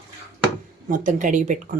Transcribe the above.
మొత్తం కడిగి పెట్టుకున్నాను.